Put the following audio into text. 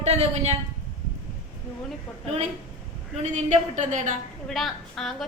പൊട്ടെന്തേ കുഞ്ഞാ? ലൂണി, ലൂണി, നിന്റെ പൊട്ടെന്തേടാ? ഇവിടെ.